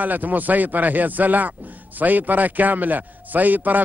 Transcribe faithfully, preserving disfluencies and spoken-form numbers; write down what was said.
مسيطرة، يا سلام، سيطرة كاملة، سيطرة.